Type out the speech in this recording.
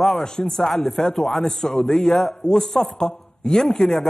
24 ساعة اللي فاتوا عن السعودية والصفقة. يمكن يا